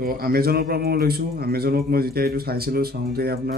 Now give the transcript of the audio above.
তো আমাজনৰ পৰা মই লৈছোঁ। আমাজনত মই যেতিয়া এইটো চাইছিলোঁ, চাওঁতে আপোনাৰ।